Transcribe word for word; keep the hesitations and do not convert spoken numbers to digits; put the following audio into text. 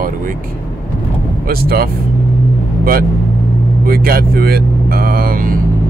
Hard week. It was tough, but we got through it. Um,